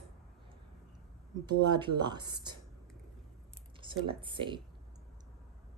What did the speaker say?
Bloodlust. So let's see.